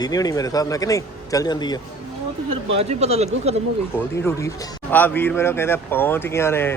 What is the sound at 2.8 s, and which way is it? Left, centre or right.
Speech, centre.